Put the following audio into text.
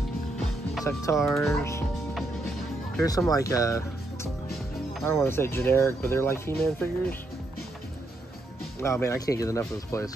Sectaurs. Here's some like, I don't want to say generic, but they're like He-Man figures. Oh man, I can't get enough of this place.